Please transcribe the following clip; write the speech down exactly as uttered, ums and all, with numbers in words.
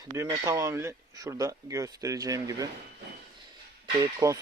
Düğme tamamıyla şurada göstereceğim gibi teyit konsol.